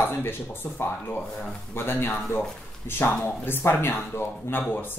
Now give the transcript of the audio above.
Invece posso farlo guadagnando, diciamo, risparmiando una borsa.